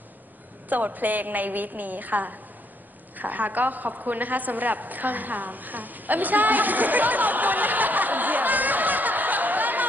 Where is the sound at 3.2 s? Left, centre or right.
Right.